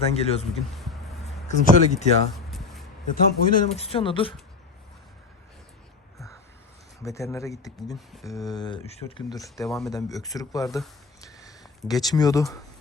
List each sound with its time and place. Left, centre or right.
0.1 s speech: centre
0.8 s a sound: centre
1.5 s speech: left
3.1 s speech: left
7.0 s speech: centre
8.4 s speech: centre